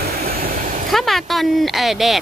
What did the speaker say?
ถ้ามาตอนแดด